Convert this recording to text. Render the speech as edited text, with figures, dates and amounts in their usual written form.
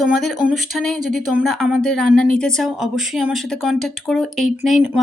তোমাদের অনুষ্ঠানে যদি তোমরা আমাদের রান্না নিতে চাও, অবশ্যই আমার সাথে কন্ট্যাক্ট করো 89।